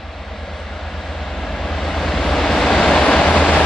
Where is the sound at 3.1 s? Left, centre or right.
Left.